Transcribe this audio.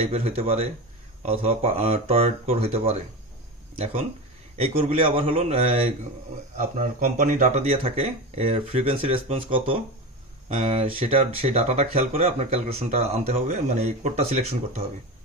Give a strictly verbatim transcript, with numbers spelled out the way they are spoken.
টাইপের হতে পারে অথবা টরয়েড কোর হতে পারে। এখন এই কোরগুলি আবার হলো আপনার কোম্পানি ডাটা দিয়ে থাকে, এর ফ্রিকোয়েন্সি রেসপন্স কত, সেটা সেই ডাটাটা খেয়াল করে আপনার ক্যালকুলেশনটা আনতে হবে, মানে এই কোরটা সিলেকশন করতে হবে।